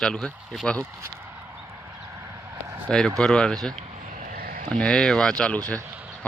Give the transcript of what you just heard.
ચાલુ છે એક પાછું ટાયર ભરવા છે અને એ વા ચાલુ છે.